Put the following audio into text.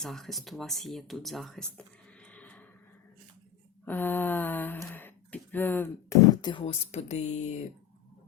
Захист, у вас є тут захист. Ти, Господи.